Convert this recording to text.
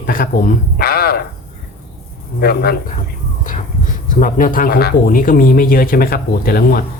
นะครับผม เออ เริ่มนั้น ครับครับสำหรับแนวทางของปู่นี่ก็มีไม่เยอะใช่ไหมครับปู่แต่ละงวด